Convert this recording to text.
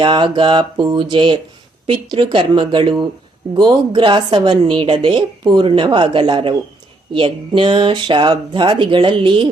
ಯಾಗ, ಪೂಜೆ, ಪಿತೃಕರ್ಮಗಳು ಗೋಗ್ರಾಸವನ್ನೀಡದೆ ಪೂರ್ಣವಾಗಲಾರವು. ಯಜ್ಞ ಶ್ರಾದ್ದಾದಿಗಳಲ್ಲಿ.